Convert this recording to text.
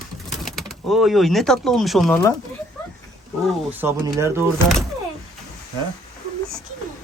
Oy oy, ne tatlı olmuş onlar lan. Oo, sabun ileride orada. He? Bu miski mi?